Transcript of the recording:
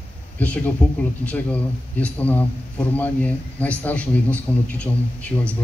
Pierwszego Pułku Lotniczego jest ona formalnie najstarszą jednostką lotniczą w Siłach Zbrojnych.